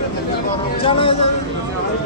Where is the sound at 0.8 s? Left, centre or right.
Centre.